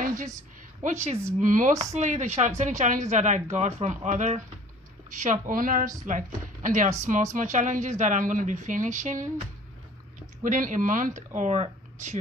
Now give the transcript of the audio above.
Challenges, which is mostly the same challenges that I got from other shop owners, like, and they are small, small challenges that I'm going to be finishing within a month or two.